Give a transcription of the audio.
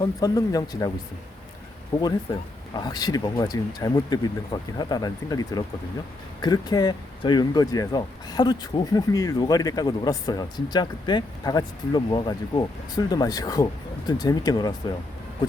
선릉역 지나고 있음. 보고를 했어요. 아, 확실히 뭔가 지금 잘못되고 있는 것 같긴 하다라는 생각이 들었거든요. 그렇게 저희 은거지에서 하루 종일 노가리를 까고 놀았어요. 진짜 그때 다 같이 둘러 모아가지고 술도 마시고 아무튼 재밌게 놀았어요. 그